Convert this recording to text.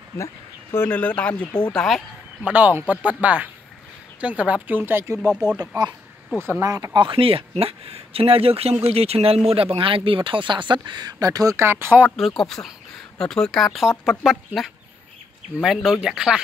ណាធ្វើនៅលើដើមជម្ពូតែម្ដងពិតពិតបាទ។ អញ្ចឹងសម្រាប់ជូនចែកជូនបងប្អូនទាំងអស់ទស្សនាទាំងអស់គ្នាណា។ Channel យើងខ្ញុំគឺជា Channel មួយដែលបង្ហាញពីវត្ថុស័ក្តិសិទ្ធិដែលធ្វើការថតឬក៏ដែលធ្វើការថតពិតពិតណា មិនមែនដូចអ្នកខ្លះ។